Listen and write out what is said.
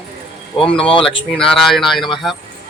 ఓం నమో లక్ష్మీనారాయణాయ నమః.